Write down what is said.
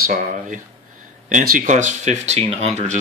ANSI class 1500s.